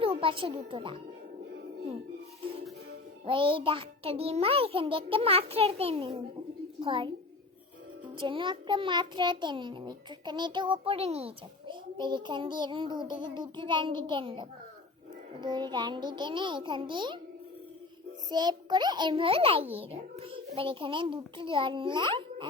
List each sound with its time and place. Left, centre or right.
0.0 s a woman's voice: right
3.2 s a child's voice: right
18.3 s a child's voice: centre